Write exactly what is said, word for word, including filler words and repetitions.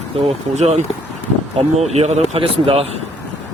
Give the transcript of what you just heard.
또 오전 업무 이어가도록 하겠습니다.